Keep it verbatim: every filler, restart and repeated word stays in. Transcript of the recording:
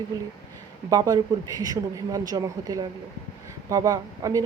বলি বাবার উপর ভীষণ অভিমান জমা হতে লাগলো। বাবা, আমি।